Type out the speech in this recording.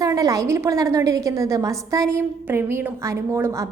ലൈവിൽ ഇപ്പോൾ നടന്നുകൊണ്ടിരിക്കുന്നത് മസ്താനിയും പ്രവീണും അനുമോളും.